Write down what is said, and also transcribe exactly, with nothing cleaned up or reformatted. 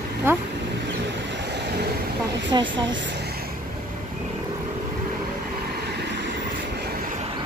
Ha? Pang exercise.